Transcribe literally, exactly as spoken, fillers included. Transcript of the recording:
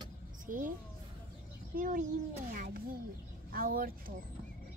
¿Sí? Quiero irme allí, a Orto.